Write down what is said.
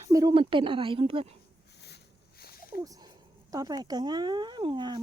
ไม่รู้มันเป็นอะไรเพื่อนๆ ตอนแรกก็งามงาม